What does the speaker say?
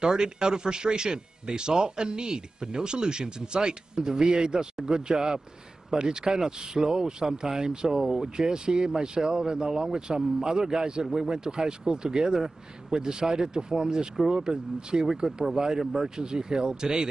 Started out of frustration. They saw a need, but no solutions in sight. The VA does a good job, but it's kind of slow sometimes. So Jesse, myself, and along with some other guys that we went to high school together, we decided to form this group and see if we could provide emergency help. Today,